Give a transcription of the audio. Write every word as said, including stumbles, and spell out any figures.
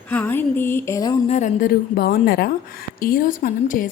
Hi అండి, ఎలా ఉన్నారు అందరూ? బాగున్నారా? ఈరోజు మనం చే.